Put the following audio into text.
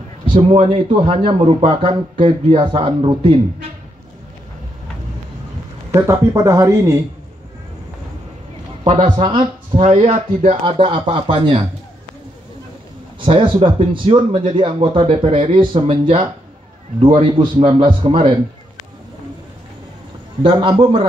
Semuanya itu hanya merupakan kebiasaan rutin. Tetapi pada hari ini, pada saat saya tidak ada apa-apanya, saya sudah pensiun menjadi anggota DPR RI semenjak 2019 kemarin. Dan ambo